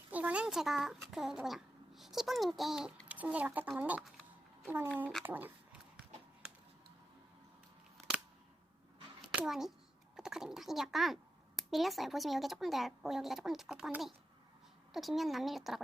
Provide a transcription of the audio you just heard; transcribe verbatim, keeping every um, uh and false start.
이거는 제가 그 누구냐 히보님께 중재를 맡겼던 건데 이거는 그 뭐냐 요한이 포토카드입니다. 이게 약간 밀렸어요. 보시면 여기가 조금 더 얇고 여기가 조금 더 두껍고 한데 또 뒷면은 안 밀렸더라고요.